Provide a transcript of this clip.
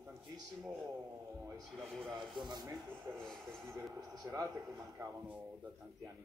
Tantissimo e si lavora giornalmente per vivere queste serate che mancavano da tanti anni.